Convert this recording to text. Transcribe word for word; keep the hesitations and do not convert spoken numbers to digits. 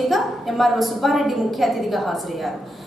MRO Subbareddy ముఖ్య అతిథిగా హాజరయ్యారు.